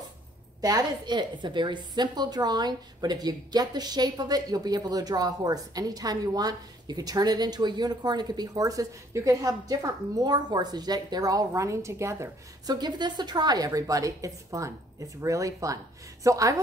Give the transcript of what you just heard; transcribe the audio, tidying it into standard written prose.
That is it. It's a very simple drawing, but if you get the shape of it, you'll be able to draw a horse anytime you want. You could turn it into a unicorn. It could be horses. You could have different, more horses. They're all running together. So give this a try, everybody. It's fun. It's really fun. So I will.